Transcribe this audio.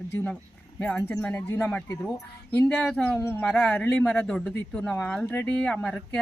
ಜೀವನ, ಹಂಚಿನ ಮನೆ ಜೀವನ ಮಾಡ್ತಿದ್ರು. ಹಿಂದೆ ಮರ, ಅರಳಿ ಮರ ದೊಡ್ಡದಿತ್ತು. ನಾವು ಆಲ್ರೆಡಿ ಆ ಮರಕ್ಕೆ.